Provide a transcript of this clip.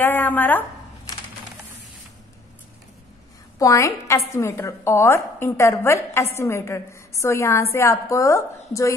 है हमारा point estimator और इंटरवल एस्टिमेटर। सो यहाँ से आपको जो